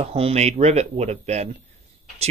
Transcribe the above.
A homemade rivet would have been.